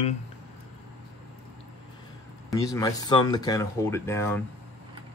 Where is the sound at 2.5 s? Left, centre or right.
Centre.